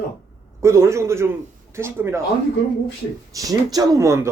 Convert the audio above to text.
그래도 어느 정도 좀 퇴직금이나. 아니, 그런 거 없이. 진짜 너무한다.